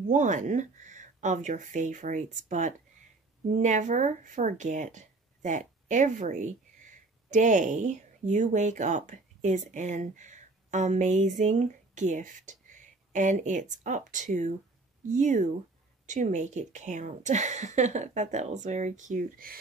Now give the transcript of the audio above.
One of your favorites, but never forget that every day you wake up is an amazing gift, and it's up to you to make it count. I thought that was very cute.